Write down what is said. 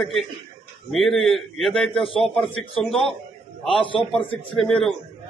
మీరు ఏదైతే సూపర్ 6 ఉందో ఆ సూపర్ 6 ని మీరు